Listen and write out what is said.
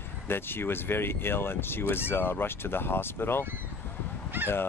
That she was very ill and she was rushed to the hospital.